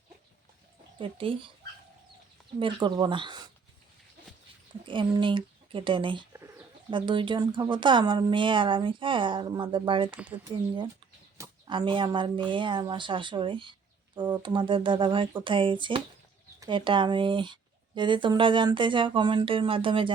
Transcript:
পেটি বের করব না, এমনি কেটে নেই। বা দুইজন খাবো তো, আমার মেয়ে আর আমি খাই, আর আমাদের বাড়িতে তো তিনজন, আমি, আমার মেয়ে আর আমার শাশুড়ি। তো তোমাদের দাদাভাই কোথায় গেছে এটা আমি যদি তোমরা জানতে চাও কমেন্টের মাধ্যমে।